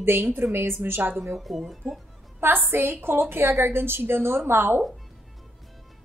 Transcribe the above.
Dentro mesmo já do meu corpo. Passei, coloquei a gargantilha normal.